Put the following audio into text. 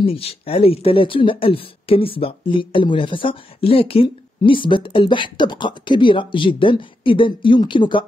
Niche عليه 30,000 كنسبة للمنافسة، لكن نسبة البحث تبقى كبيرة جدا. إذا يمكنك.